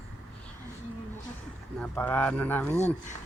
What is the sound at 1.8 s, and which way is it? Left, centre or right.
Speech, centre.